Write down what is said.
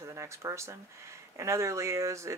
To the next person. And other Leos,